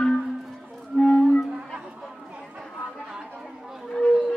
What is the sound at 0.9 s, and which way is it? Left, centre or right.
Music, left.